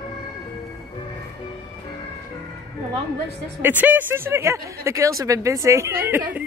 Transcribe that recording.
A long list, this one. It is, isn't it? Yeah. The girls have been busy.